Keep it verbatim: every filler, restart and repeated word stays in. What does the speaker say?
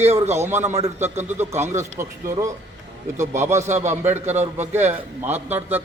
ಅವ್ರಿಗೆ ಅವಮಾನ ಮಾಡಿರ್ತಕ್ಕಂಥದ್ದು ಕಾಂಗ್ರೆಸ್ ಪಕ್ಷದವರು. ಇವತ್ತು ಬಾಬಾ ಸಾಹೇಬ್ ಅಂಬೇಡ್ಕರ್ ಅವ್ರ ಬಗ್ಗೆ ಮಾತನಾಡ್ತಕ್ಕ.